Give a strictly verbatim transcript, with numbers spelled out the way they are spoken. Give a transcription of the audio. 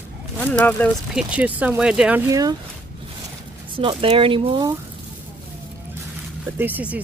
I don't know if there was pictures somewhere down here. It's not there anymore. But this is his.